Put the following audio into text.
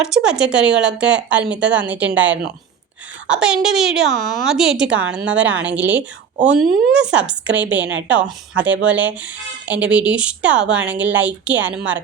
കുറച്ച് പച്ചക്കറികളൊക്കെ അൽമിത്ത തന്നിട്ടുണ്ടായിരുന്നു. അപ്പോൾ എന്റെ വീഡിയോ ആദ്യമായിട്ട് കാണുന്നവരാണെങ്കിൽ ഒന്ന് സബ്സ്ക്രൈബ് ചെയ്യണം കേട്ടോ. അതേപോലെ എന്റെ വീഡിയോ ഇഷ്ടമാവുകയാണെങ്കിൽ ലൈക്ക് ചെയ്യാനും മറക്കരുത്.